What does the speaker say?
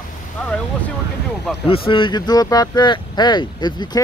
All right, well, we'll see what we can do about that. You see what you can do about that? Hey, if you can't.